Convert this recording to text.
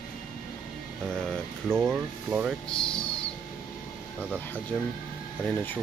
كلوركس، هذا الحجم. خلينا نشوف.